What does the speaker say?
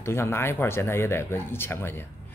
都想拿一块，现在也得个1000块钱。